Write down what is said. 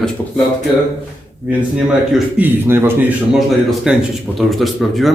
Pod klatkę, więc nie ma jakiegoś... I najważniejsze, można je rozkręcić, bo to już też sprawdziłem.